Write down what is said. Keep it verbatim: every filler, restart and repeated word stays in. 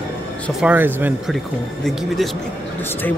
So far, it's been pretty cool. They give you this big this table.